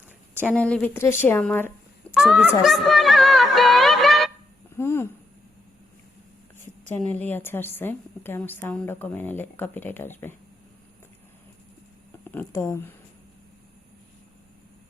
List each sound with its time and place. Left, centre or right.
0.3 s a woman's voice: centre
2.1 s music: centre
4.8 s a sound: centre
7.1 s a woman's voice: centre
12.2 s speech: centre